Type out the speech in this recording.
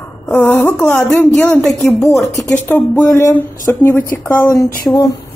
Выкладываем, делаем такие бортики, чтобы были, чтобы не вытекало ничего.